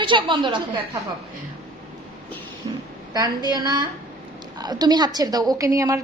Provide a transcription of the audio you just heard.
চোখ বন্ধ রাখো। ব্যথা পাবে, টান দিও না। তুমি হাত ছেড়ে দাও, ওকে নিয়ে আমার।